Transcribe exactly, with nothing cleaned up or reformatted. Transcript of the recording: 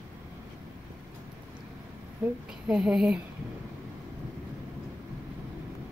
Okay.